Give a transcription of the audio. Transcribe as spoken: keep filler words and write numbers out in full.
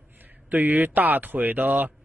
对于大腿的。